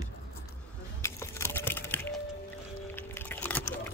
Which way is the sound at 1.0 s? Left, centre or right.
Centre.